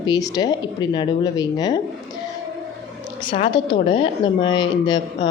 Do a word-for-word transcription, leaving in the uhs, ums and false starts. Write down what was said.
பேஸ்ட்டை இப்படி நடுவில் வைங்க. சாதத்தோட நம்ம இந்த.